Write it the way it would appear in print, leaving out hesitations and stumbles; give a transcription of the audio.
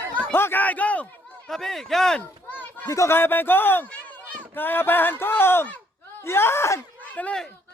Okay, go! Tabi, yan! Di ko kaya pa yan, Kong! Kaya pa yan, Kong! Yan! Dali!